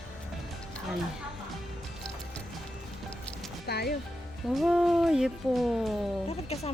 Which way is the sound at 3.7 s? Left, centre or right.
Left.